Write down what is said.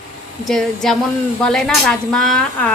যেমন বলে না রাজমা।